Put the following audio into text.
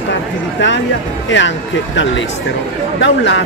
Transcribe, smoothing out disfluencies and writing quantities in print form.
Parti d'Italia e anche dall'estero. Da un lato